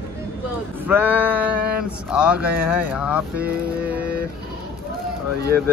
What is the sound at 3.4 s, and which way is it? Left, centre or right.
Speech, right.